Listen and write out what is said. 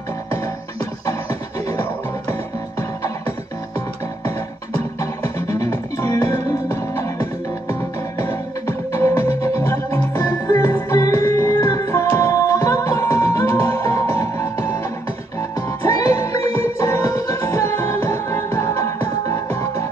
Get on. You. I can sense this feeling from above. Take me to the sun.